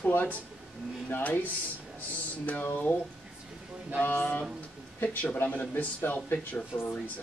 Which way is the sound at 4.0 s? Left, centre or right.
Left.